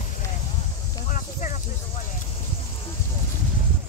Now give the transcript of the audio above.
La pizza che ha preso qual è?